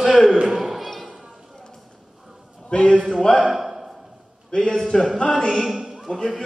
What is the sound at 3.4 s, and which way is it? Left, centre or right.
Speech, centre.